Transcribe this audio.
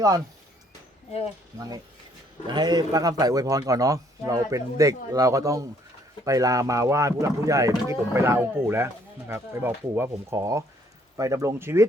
ก่อน เออ นั่งนี่ จะให้ป้าคำใสอวยพรก่อนเนาะเราเป็นเด็กเราก็ต้องไปลามาไหว้ผู้หลักผู้ใหญ่เมื่อกี้ผมไปลาองค์ปู่แล้วนะครับ ไปบอกปู่ว่าผมขอ ไปดำรงชีวิต